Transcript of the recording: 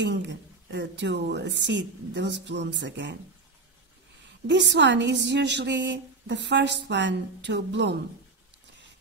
To see those blooms again. This one is usually the first one to bloom.